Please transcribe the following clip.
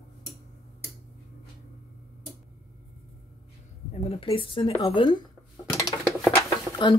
I'm going to place this in the oven.